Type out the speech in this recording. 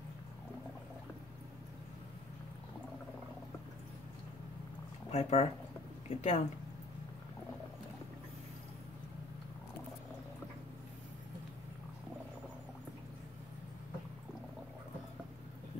Piper, get down.